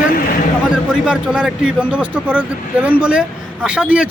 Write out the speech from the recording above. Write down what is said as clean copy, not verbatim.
আমাদের পরিবার চলার একটি বন্দোবস্ত করে দেবেন বলে আশা দিয়ে।